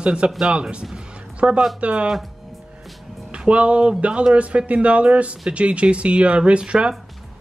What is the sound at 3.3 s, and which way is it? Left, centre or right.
Speech, right.